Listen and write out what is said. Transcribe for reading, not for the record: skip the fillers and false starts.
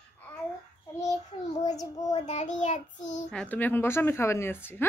আর আমি এখন বসবো, দাঁড়িয়ে আছি। হ্যাঁ, তুমি এখন বসো, আমি খাবার নিয়ে আসছি। হ্যাঁ।